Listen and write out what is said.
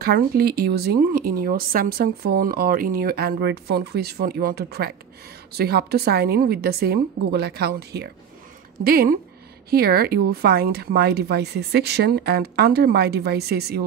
Currently using in your Samsung phone or in your Android phone, which phone you want to track. So you have to sign in with the same Google account here. Then here you will find My Devices section, and under My Devices you